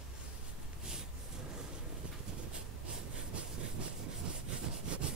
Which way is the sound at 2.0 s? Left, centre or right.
Right.